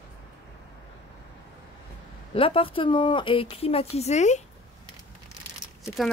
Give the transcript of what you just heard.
L'appartement est climatisé. C'est un